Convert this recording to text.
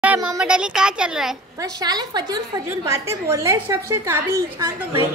मोहम्मद अली क्या चल रहा है? बस शाले फजूल फजूल बातें बोल रहे हैं, सबसे काबिल इंसान तो मैं।